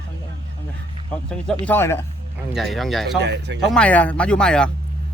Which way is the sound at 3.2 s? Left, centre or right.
Right.